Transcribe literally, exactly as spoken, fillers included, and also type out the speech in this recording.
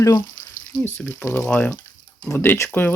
І собі поливаю водичкою.